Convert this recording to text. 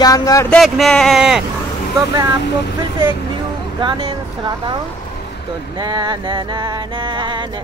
जांगड़ देखने। तो मैं आपको फिर से एक न्यू गाने सुनाता हूँ। तो ना ना ना ना ना।